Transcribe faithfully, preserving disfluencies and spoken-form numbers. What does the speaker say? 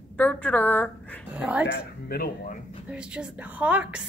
What? That middle one. There's just hawks.